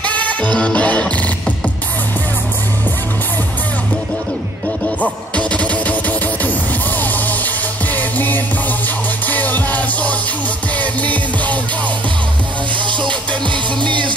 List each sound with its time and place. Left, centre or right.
0.0 s music: left
5.5 s music: centre